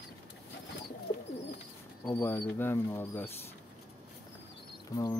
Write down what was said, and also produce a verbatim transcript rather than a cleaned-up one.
O barədə də əmin ola bilərsiniz. Buna.